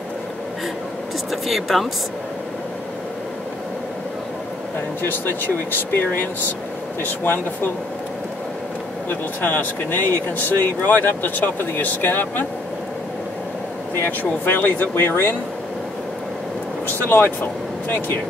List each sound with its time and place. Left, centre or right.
1.3 s speech: centre
5.0 s speech: left
9.4 s speech: left
13.9 s speech: left
16.8 s speech: left